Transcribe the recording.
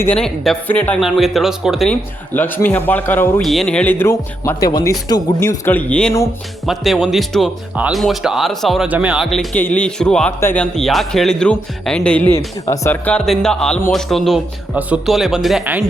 ಇದ್ದೇನೆ. ಡೆಫಿನೆಟ್ ಆಗಿ ನಾನು ನಿಮಗೆ ತಿಳಿಸ್ಕೊಡ್ತೀನಿ ಲಕ್ಷ್ಮಿ ಹೆಬ್ಬಾಳ್ಕರ್ ಅವರು ಏನು ಹೇಳಿದರು, ಮತ್ತು ಒಂದಿಷ್ಟು ಗುಡ್ ನ್ಯೂಸ್ಗಳು ಏನು, ಮತ್ತು ಒಂದಿಷ್ಟು ಆಲ್ಮೋಸ್ಟ್ 6,000 ಜಮೆ ಆಗಲಿಕ್ಕೆ ಇಲ್ಲಿ ಶುರು ಆಗ್ತಾ ಇದೆ ಅಂತ ಯಾಕೆ ಹೇಳಿದರು. ಆ್ಯಂಡ್ ಇಲ್ಲಿ ಸರ್ಕಾರದಿಂದ ಆಲ್ಮೋಸ್ಟ್ ಒಂದು ಸುತ್ತೋಲೆ ಬಂದಿದೆ. ಆ್ಯಂಡ್.